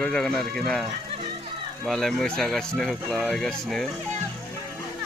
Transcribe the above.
जागोन आरोखि ना। मालाय मोसागासिनो होख्लायगासिनो।